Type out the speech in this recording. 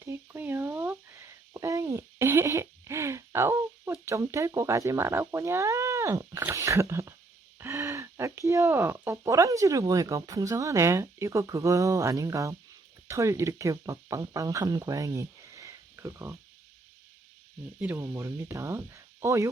돼 있고요. 고양이. 아우, 좀 데리고 가지 마라, 그냥. 아, 귀여워. 꼬랑지를 보니까 풍성하네. 이거 그거 아닌가? 털 이렇게 막 빵빵한 고양이. 그거. 이름은 모릅니다.